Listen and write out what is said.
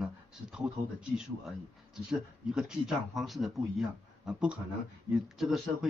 呢是偷偷的计数而已，只是一个记账方式的不一样啊，不可能你这个社会。